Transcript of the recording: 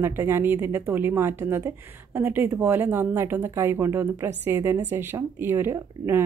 എന്നിട്ട് ഞാൻ ഇതിന്റെ തൊലി മാറ്റുന്നത്. എന്നിട്ട് ഇതുപോലെ നന്നായിട്ടൊന്ന് കൈ കൊണ്ട് ഒന്ന് പ്രസ് ചെയ്തതിന് ശേഷം ഈ ഒരു